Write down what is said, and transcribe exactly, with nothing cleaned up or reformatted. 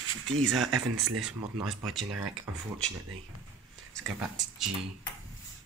These are Evans lifts modernised by Generic, unfortunately. Let's go back to G.